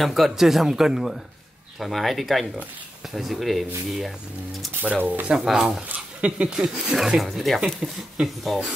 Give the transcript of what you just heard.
5 cân. Trên 5 cân các bạn. Thoải mái tí canh các bạn. Phải giữ để mình đi bắt đầu xem màu. Rất đẹp. To.